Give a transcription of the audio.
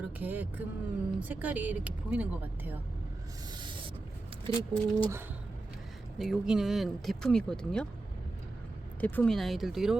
이렇게 금 색깔이 이렇게 보이는 것 같아요. 그리고 여기는 대품이거든요. 대품인 아이들도 이렇게.